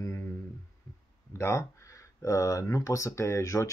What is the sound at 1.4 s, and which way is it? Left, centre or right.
Speech, left.